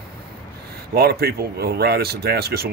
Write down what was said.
A lot of people will write us and ask us when